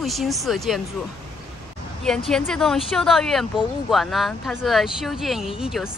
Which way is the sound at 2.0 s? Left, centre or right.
Centre.